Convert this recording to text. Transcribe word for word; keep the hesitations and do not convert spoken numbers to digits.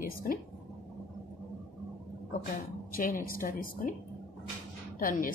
చేసుకుని ఒక chain extra తీసుకుని టర్న్ చేసుకుని.